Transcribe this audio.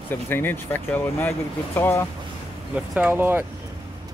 17-inch factory alloy mag with a good tyre, left tail light.